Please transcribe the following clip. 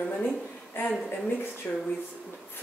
Germany, and a mixture with